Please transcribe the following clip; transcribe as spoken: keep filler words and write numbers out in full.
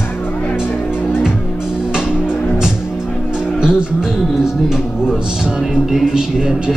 This lady's name was Sunny Day. She had